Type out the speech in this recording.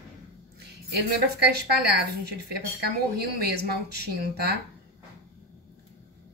Ele não é pra ficar espalhado, gente, ele é pra ficar morrinho mesmo, altinho, tá?